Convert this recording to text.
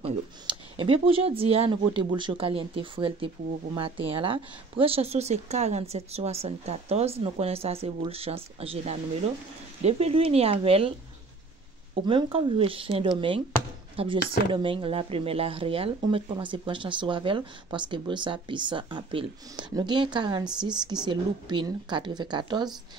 Mwen yo. Ebyen pou jodi a, nou pote boul cho caliente frèlte pou ou pou maten an la. Pran chans ou se 47 74, nou konnen sa se boul chans Jena Numero. Depi l vini avè l, ou menm k ap jwe Sendomeng, k ap jwe Sendomeng, la Primera Real, ou mèt kòmanse pran chans ou avè l, paske boul sa pisan anpil. Nou gen 46 ki se Loupin 94.